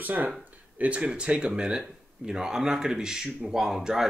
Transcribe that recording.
It's going to take a minute. You know, I'm not going to be shooting while I'm driving.